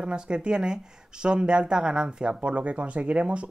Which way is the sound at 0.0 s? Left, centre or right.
Right.